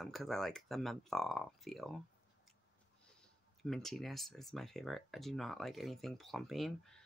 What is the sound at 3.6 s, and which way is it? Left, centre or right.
Speech, centre.